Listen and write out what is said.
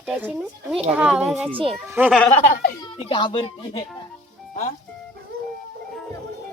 त्याची ना नाही, हा वाघाची आहे. ती घाबरते. हा?